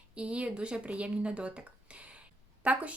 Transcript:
І дуже приємні на дотик. Також